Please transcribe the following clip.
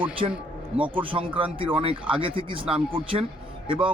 করছেন, মকর সংক্রান্তির অনেক আগে থেকেই স্নান করছেন এবং।